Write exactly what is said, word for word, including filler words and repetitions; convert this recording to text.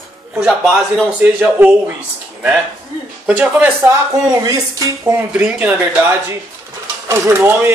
cuja base não seja o whisky, né? Então a gente vai começar com um whisky, com um drink, na verdade, cujo nome